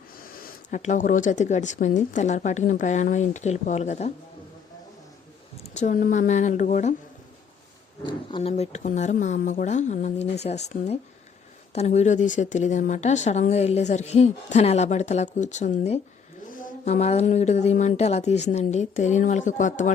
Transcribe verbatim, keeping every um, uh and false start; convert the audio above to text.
అట్లా ఒక రోజు అయితే గడిచిపోయింది. తెల్లారిపాటికి నేను ప్రయాణం అయ్యి ఇంటికి వెళ్ళిపోవాలి కదా. చూడండి, మా మేనల్లుడు కూడా అన్నం పెట్టుకున్నారు. మా అమ్మ కూడా అన్నం తినేసేస్తుంది. తనకు వీడియో తీసేది తెలియదు అనమాట. సడన్గా వెళ్ళేసరికి తను ఎలా పడితే అలా కూర్చుంది. మా మరదలను వీడియో తీయమంటే అలా తీసిందండి. తెలియని వాళ్ళకి, కొత్త.